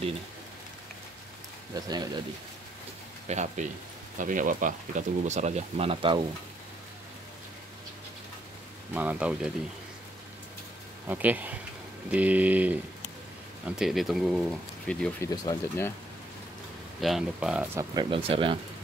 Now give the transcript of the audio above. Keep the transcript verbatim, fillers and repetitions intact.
Ini biasanya nggak jadi P H P, tapi nggak apa-apa, kita tunggu besar aja, mana tahu, mana tahu jadi. Oke, di nanti ditunggu video-video selanjutnya. Jangan lupa subscribe dan share-nya.